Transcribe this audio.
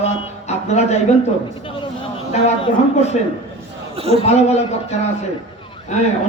আপনারা যাইবেন তো? দাওয়াত গ্রহণ করছেন? খুব ভালো ভালো বক্তারা আছে, হ্যাঁ।